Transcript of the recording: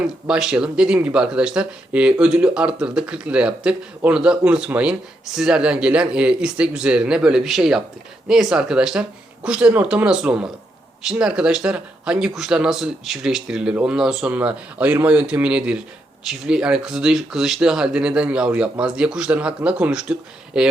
Başlayalım. Dediğim gibi arkadaşlar, ödülü arttırdık, 40 lira yaptık. Onu da unutmayın. Sizlerden gelen istek üzerine böyle bir şey yaptık. Neyse arkadaşlar, kuşların ortamı nasıl olmalı? Şimdi arkadaşlar, hangi kuşlar nasıl çiftleştirilir? Ondan sonra ayırma yöntemi nedir? Çiftli yani kızıştığı halde neden yavru yapmaz diye kuşların hakkında konuştuk.